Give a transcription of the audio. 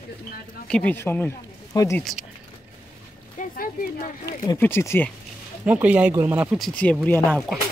Keep it for me. Hold it. There's something in my hand. I put it here. Nwoke ya igoro mana put it here, buru ya n'akwa.